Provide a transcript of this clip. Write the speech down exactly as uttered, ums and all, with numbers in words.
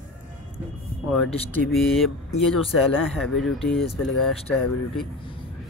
और dish T V, ये जो सेल हैं हैवी ड्यूटी, इस पर लगा है extra heavy duty.